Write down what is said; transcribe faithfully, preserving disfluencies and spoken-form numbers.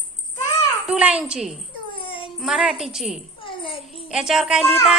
To लाईनची, मराठीची. याच्यावर काय लिहिता?